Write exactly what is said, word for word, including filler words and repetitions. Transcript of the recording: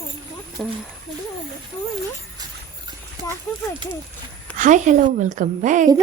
Hi, hello, welcome back.